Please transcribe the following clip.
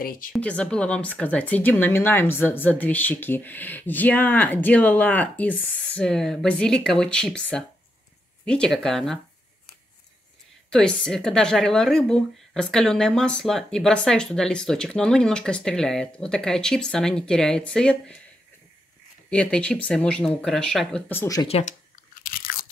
Я забыла вам сказать. Сидим, наминаем за две щеки. Я делала из базилика вот чипса. Видите, какая она? То есть, когда жарила рыбу, раскаленное масло и бросаешь туда листочек. Но оно немножко стреляет. Вот такая чипса, она не теряет цвет. И этой чипсой можно украшать. Вот послушайте.